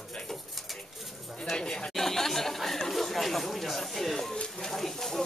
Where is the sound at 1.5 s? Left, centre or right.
Left.